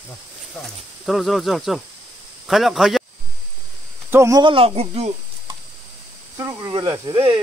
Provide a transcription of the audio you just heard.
Chalo, chalo, chalo, chalo. Khaila, khaila. To moikhan la group tu shuru kuribole ase de.